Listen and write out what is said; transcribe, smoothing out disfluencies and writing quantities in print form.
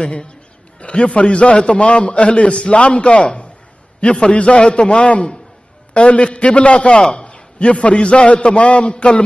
हैं। ये फरीज़ा है तमाम अहले इस्लाम का, ये फरीज़ा है तमाम अहले किबला का, ये फरीज़ा है तमाम।